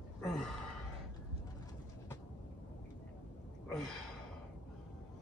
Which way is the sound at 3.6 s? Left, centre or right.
Centre.